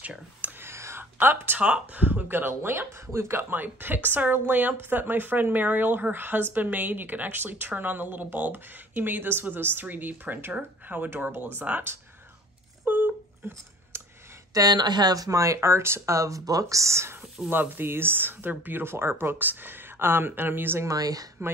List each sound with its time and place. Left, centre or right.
0.0 s a sound: right
0.6 s whispering: right
1.1 s speech: right
1.6 s speech: right
12.8 s a sound: right
13.4 s speech: right
13.9 s a sound: right
14.5 s speech: right
16.2 s speech: right
17.5 s speech: right
20.8 s speech: right